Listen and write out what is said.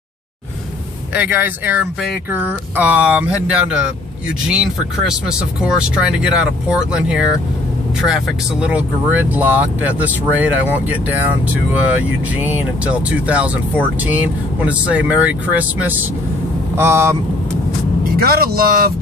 Hey guys, Aaron Baker. Heading down to Eugene for Christmas, of course, trying to get out of Portland here. Traffic's a little gridlocked at this rate. I won't get down to Eugene until 2014. Want to say Merry Christmas. You gotta love